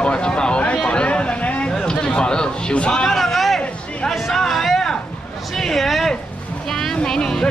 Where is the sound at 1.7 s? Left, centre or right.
Centre.